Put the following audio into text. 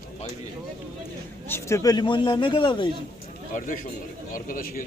Hayriye. Çifttepe limonlar ne kadar dayıcım? Kardeş onlar. Arkadaş.